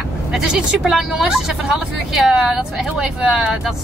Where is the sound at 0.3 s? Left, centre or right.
Centre.